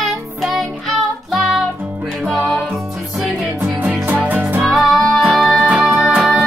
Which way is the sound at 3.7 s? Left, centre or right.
Right.